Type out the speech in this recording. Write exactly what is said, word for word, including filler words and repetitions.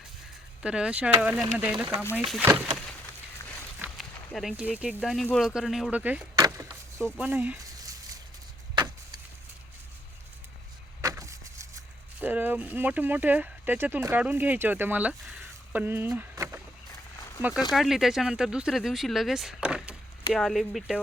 तर शाळेवाल्यांना द्यायला कामं येते, कारण की एक एक दाणी गोळा करणं एवढं काही सोपं नाही. तर मोठे मोठे त्याच्यातून काढून घ्यायचे होते मला, पण मका काढली त्याच्यानंतर दुसऱ्या दिवशी लगेच ते आले बिट्या.